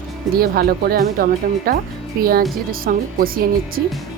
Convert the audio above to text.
দিয়ে ভালো করে আমি টমেটোটা পেঁয়াজের সঙ্গে কষিয়ে নিচ্ছি।